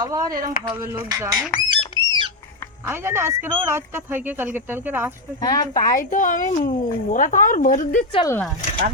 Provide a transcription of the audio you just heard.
আবার এরকম হবে লোক জানে। আমি জানি আজকেরও রাতটা থাকে, কালকে টালকে আসবে। হ্যাঁ তাই তো আমি, ওরা তো আমার ভরে দিচ্ছিল না।